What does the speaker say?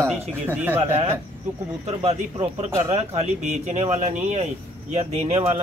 शागिर्दी वाला है, तू कबूतरबाजी प्रॉपर कर रहा है, खाली बेचने वाला नहीं है या देने वाला।